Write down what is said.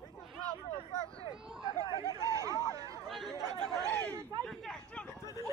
Call for a first pick.